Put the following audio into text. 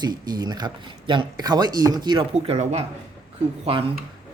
4E นะครับ อย่างคำว่า E เมื่อกี้เราพูดกันแล้วว่า คือความ